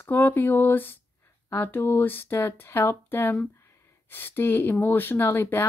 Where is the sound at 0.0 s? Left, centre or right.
Left.